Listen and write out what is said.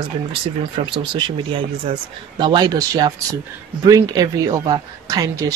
Been receiving from some social media users that why does she have to bring every other kind gesture.